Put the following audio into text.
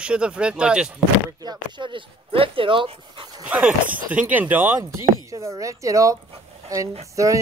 Should have ripped that. Just ripped it up. Yeah, we should have just ripped it up. Stinking dog, jeez. Should have ripped it up and thrown.